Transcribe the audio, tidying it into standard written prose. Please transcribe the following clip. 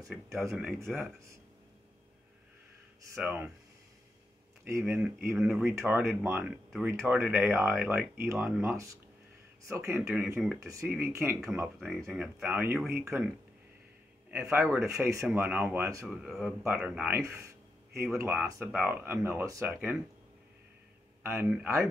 It doesn't exist. So even the retarded one, the retarded AI like Elon Musk, still can't do anything but deceive. He can't come up with anything of value. He couldn't. If I were to face him one-on-one with a butter knife, he would last about a millisecond. And I